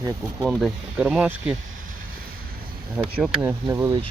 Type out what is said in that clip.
Як у Honda кармашки, гачок невеличкий.